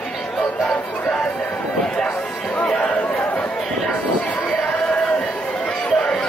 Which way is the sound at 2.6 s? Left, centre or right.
Left.